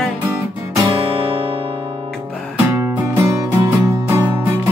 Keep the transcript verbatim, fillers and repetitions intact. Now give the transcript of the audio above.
Goodbye.